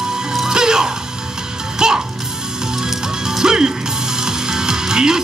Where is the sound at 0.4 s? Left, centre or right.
Centre.